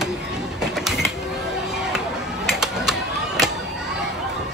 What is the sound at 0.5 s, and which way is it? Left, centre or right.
Music, centre.